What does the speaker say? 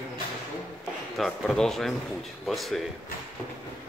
Так, продолжаем путь. Бассейн.